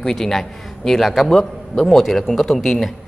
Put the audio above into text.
Quy trình này như là các bước, bước 1 thì là cung cấp thông tin này.